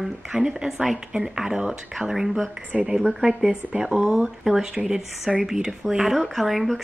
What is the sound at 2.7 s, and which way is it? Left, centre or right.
A woman's voice, centre.